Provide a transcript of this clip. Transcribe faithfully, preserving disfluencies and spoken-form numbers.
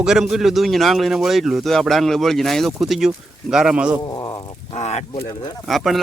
ગરમ કેટલું દુનિયા આંગળીને બળે એટલું તો આપણે આંગળી બળી જાય. અહીં તો ખૂતી ગયું ગારામાં તો. ફાટ બોલે. આપણને.